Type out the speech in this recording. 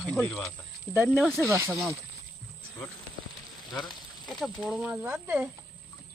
দান্নে মাছের বাসা মাম। ধরো। একটা বড় মাছ বাদ দে।